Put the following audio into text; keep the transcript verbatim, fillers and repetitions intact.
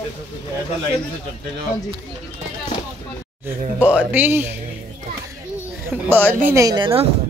ऐसे लाइन से चलते जाओ। बारबी, बारबी नहीं लेना।